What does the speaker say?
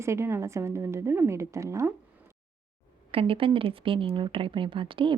சைடும் நல்லா செவந்து வந்ததும் நம்ம எடுத்துடலாம். கண்டிப்பாக இந்த ரெசிபியை நீங்களும் ட்ரை பண்ணி பார்த்துட்டு.